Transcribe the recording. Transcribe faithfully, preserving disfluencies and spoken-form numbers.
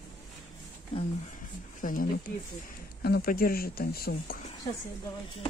А ну, Таня, ну, а ну подержи, Тань, сумку. Сейчас я давайте.